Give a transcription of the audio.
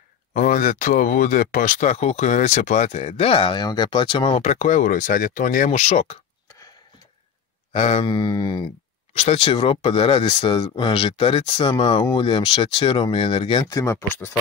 Onda to bude, pa šta, koliko je veća plata? Da, ali on ga je plaćao malo preko euro i sad je to njemu šok. Šta će Evropa da radi sa žitaricama, uljem, šećerom i energentima, pošto